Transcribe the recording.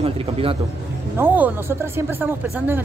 El tricampeonato. No, nosotras siempre estamos pensando en el